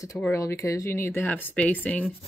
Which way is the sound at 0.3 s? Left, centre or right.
Left.